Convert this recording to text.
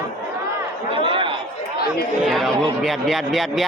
เบียดเอาลูก เบียด เบียด เบียด เบียด